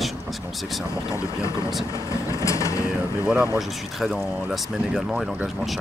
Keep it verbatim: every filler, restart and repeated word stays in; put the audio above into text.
Parce qu'on sait que c'est important de bien commencer. Mais, mais voilà, moi je suis très dans la semaine également et l'engagement de chacun.